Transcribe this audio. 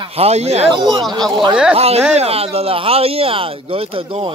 Хьан е? Хьан е, дала, хьан е, гойта дон.